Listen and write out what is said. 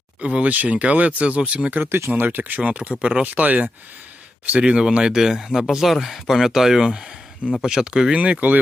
величенька, але це зовсім не критично, навіть якщо вона трохи переростає, все рівно вона йде на базар. Пам'ятаю, на початку війни, коли